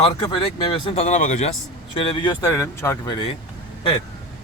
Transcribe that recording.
Çarkıfelek meyvesinin tadına bakacağız. Şöyle bir gösterelim çarkıfeleği. Evet.